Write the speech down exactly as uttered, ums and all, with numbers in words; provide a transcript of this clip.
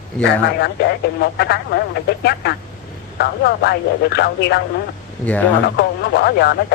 Dạ. Mày làm trễ chừng một hai tháng nữa mày chết nhắc à. Khỏi có bay về được đâu đi đâu nữa. Dạ. Nhưng mà nó khôn, nó bỏ giờ nó.